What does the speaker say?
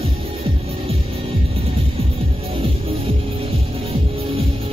(no speech)